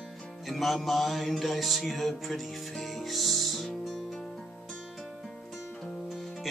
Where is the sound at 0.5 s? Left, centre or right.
Centre.